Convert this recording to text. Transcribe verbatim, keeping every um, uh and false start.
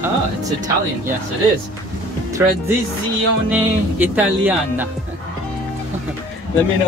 Ah, it's Italian. Yes, it is. Tradizione Italiana. Let me know.